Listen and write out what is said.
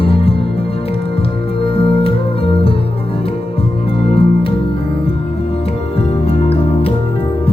(no speech)